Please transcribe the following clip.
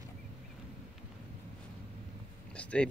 Stay.